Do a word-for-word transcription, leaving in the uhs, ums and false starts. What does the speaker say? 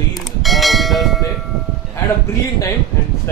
Is uh, with us today. Had a brilliant time and.